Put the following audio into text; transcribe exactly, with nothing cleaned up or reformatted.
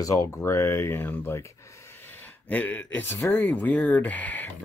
Is all gray and like it, it's very weird.